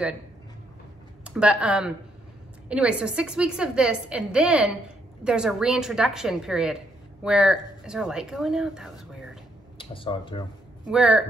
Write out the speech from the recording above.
Good. But anyway, so 6 weeks of this, and then there's a reintroduction period where, is there a light going out? That was weird. I saw it too. Where